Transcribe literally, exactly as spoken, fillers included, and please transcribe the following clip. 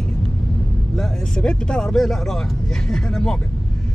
لا، الثبات بتاع العربية لا رائع، يعني أنا معجب.